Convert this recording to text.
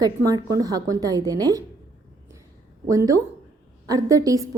Cut ಮಾಡಿಕೊಂಡು ಹಾಕ್ಕೊತಾ ಇದ್ದೇನೆ. ಒಂದು ಅರ್ಧ ಟೀ ಸ್ಪೂನ್.